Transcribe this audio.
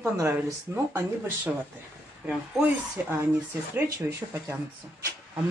Понравились, но они большеватые. Прям в поясе, а они все стрейчевые, еще потянутся.